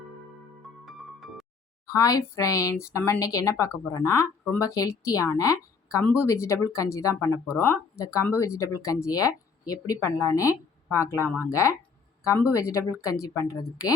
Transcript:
Hi friends, நம்ம இன்றைக்கி என்ன பார்க்க போகிறோன்னா ரொம்ப ஹெல்த்தியான கம்பு வெஜிடபிள் கஞ்சி தான் பண்ண போகிறோம். இந்த கம்பு வெஜிடபிள் கஞ்சியை எப்படி பண்ணலான்னு பார்க்கலாம் வாங்க. கம்பு வெஜிடபிள் கஞ்சி பண்ணுறதுக்கு.